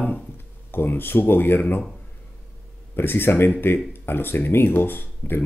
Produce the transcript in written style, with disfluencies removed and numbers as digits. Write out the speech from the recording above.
Con su gobierno precisamente a los enemigos del